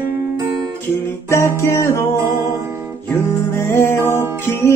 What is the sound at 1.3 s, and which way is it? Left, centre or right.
Music, left.